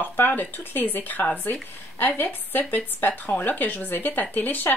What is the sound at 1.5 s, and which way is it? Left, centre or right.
Speech, left.